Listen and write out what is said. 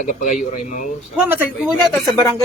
Gapangayo ra imaw sa... Wa man, kung na ta sa barangay.